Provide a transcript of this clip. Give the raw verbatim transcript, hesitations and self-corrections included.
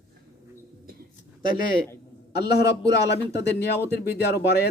তাইলে আল্লাহ রাব্বুল আলামিন তাদের নিয়ামতের বৃদ্ধি আরো বাড়াইয়া।